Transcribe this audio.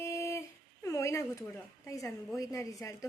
মইনা সুধো ৰ, তাই জানব সেইদিনা ৰিজাল্টটো।